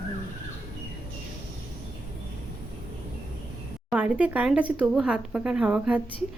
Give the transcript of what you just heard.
বাড়িতে কারেন্ট আছে, তবু হাত পাখার হাওয়া খাচ্ছি।